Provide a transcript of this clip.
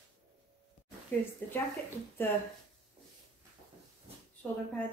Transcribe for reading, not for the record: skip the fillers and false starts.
Here's the jacket with the shoulder pads.